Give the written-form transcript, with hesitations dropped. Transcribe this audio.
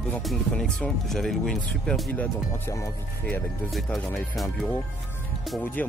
Besoin de connexion, j'avais loué une super villa, donc entièrement vitrée avec deux étages, j'en avais fait un bureau. Pour vous dire,